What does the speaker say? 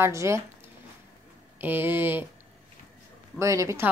Böyle bir